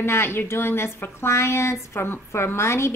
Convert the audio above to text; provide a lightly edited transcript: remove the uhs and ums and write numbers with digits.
Not you're doing this for clients, for money.